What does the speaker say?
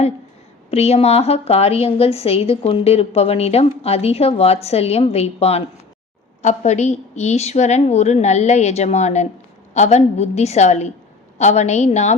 பிரியமாக காரியங்கள் செய்து கொண்டிருப்பவனிடம் அதிக வாத்சல்யம் வைப்பான். அப்படி ஈஸ்வரன் ஒரு நல்ல எஜமானன். அவன் புத்திசாலி. அவனை நாம்.